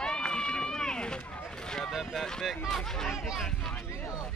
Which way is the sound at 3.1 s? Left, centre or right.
Centre.